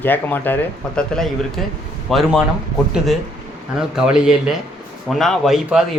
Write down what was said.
கேட்க மாட்டார். மொத்தத்தில் இவருக்கு வருமானம் கொட்டுது, அதனால் கவலையே இல்லை. ஒன்றா வைஃபாவது.